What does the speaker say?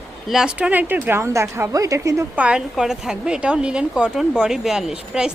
Last on একটা ground দেখাবো, এটা কিন্তু পার্ল করা থাকবে, এটাও linen cotton, body 42, price.